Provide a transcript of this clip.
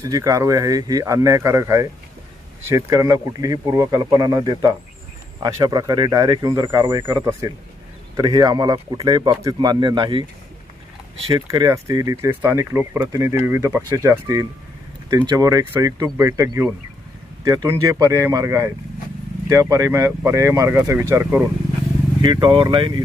जी कारवाई आहे ही अन्यायकारक आहे. शेतकऱ्यांना कुठलीही पूर्वकल्पना न देता अशा प्रकारे डायरेक्ट येऊन जर कारवाई करत असेल तर हे आम्हाला कुठल्याही बाबतीत मान्य नाही. शेतकरी असतील, इथले स्थानिक लोकप्रतिनिधी विविध पक्षाचे असतील, त्यांच्याबरोबर एक संयुक्त बैठक घेऊन त्यातून जे पर्यायी मार्ग आहेत त्या पर्यायी मार्गाचा विचार करून ही टॉवर लाईन.